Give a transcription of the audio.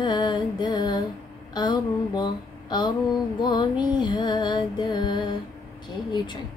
Arda, arda mihada. Okay, you try.